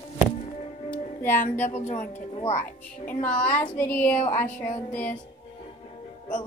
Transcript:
That I'm double jointed. Watch. In my last video, I showed this. But